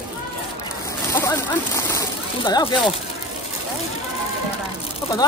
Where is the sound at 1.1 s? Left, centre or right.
Centre.